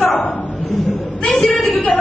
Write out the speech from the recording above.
Ning sira dikiukiu.